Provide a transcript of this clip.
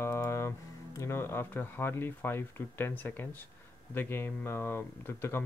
You know, after hardly 5 to 10 seconds, the game, the